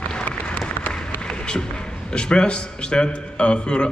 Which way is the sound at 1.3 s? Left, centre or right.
Left.